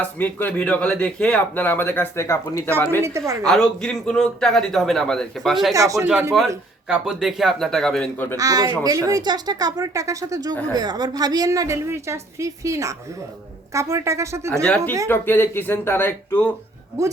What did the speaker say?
5 minute করে video কলে দেখে আপনারা আমাদের কাছ থেকে কাপড় নিতে পারবেন। নিতে পারবেন। আর অগ্রিম কোনো টাকা দিতে হবে না আমাদেরকে। বাসায় কাপড় যাওয়ার পর কাপড় দেখে আপনার টাকা পেমেন্ট করবেন, কোনো সমস্যা নেই। ডেলিভারি চার্জটা কাপড়ের টাকার সাথে যোগ হবে। আবার ভাবিয়েন না delivery charge free, free না, কাপড়ের টাকার সাথে যোগ আর যারা হবে। টিকটক দিয়ে দেখতেছেন তারা একটু বুঝে।